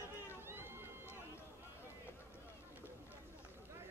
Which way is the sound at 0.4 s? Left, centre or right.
Right.